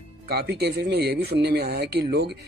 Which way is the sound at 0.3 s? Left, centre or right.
Right.